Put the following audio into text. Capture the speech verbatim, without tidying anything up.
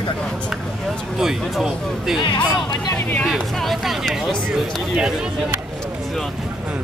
对错对对，然后死的几率也更低，是吗？嗯。